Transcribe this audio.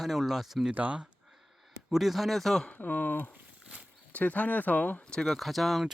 산에 올라왔습니다. 우리 산에서 제 산에서 제가 가장